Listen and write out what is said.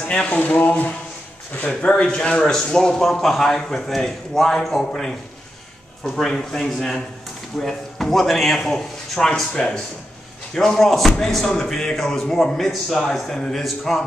Ample room with a very generous low bumper height with a wide opening for bringing things in, with more than ample trunk space. The overall space on the vehicle is more mid-sized than it is compact.